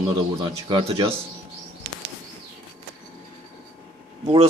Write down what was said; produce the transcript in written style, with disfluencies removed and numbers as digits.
Onları da buradan çıkartacağız. Burası.